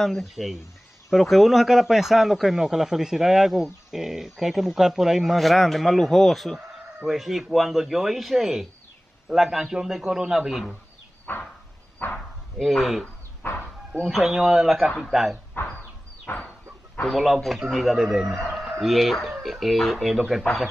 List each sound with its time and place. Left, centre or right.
0.0 s a man's voice: centre
11.3 s a sound: left
12.0 s speech: left
12.5 s a man's voice: centre
13.4 s bow-wow: left
14.0 s a man's voice: centre
15.6 s speech: left
16.3 s a sound: left
17.1 s a man's voice: centre